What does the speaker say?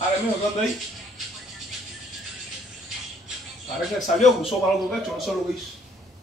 Ahora mismo, sal de ahí. Parece que salió, cruzó para el otro techo, no sé lo que hizo.